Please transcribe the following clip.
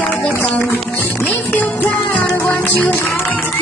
The fun. Make you proud of what you have.